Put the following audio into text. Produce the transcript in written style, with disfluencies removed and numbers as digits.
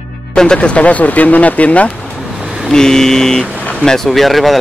Cuenta que estaba surtiendo una tienda y me subí arriba de